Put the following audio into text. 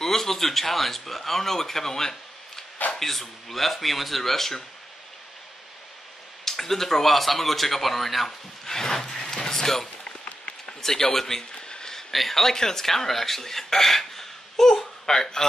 We were supposed to do a challenge, but I don't know where Kevin went. He just left me and went to the restroom. He's been there for a while, so I'm gonna go check up on him right now. Let's go. I'll take y'all with me. Hey, I like Kevin's camera, actually. Woo! All right.